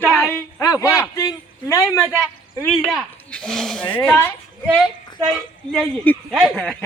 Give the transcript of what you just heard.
તારી એક્ટિંગ નહીં મજા વિઝા. એ કઈ લેજે.